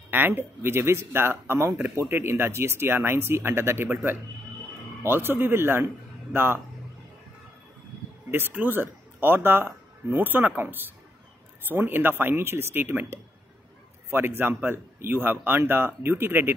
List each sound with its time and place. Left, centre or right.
0.1 s speech: right
8.3 s speech: right